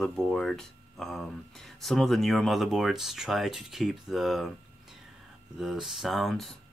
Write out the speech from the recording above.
Motherboard. Some of the newer motherboards try to keep the sound.